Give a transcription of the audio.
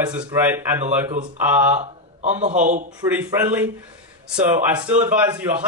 Place is great and the locals are, on the whole, pretty friendly. So I still advise you.